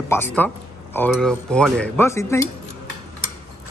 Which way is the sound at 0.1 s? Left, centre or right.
Centre.